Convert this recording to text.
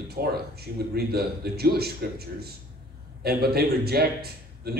Torah. She would read the Jewish scriptures, but they reject the